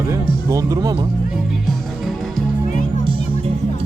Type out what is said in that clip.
Dondurma mı?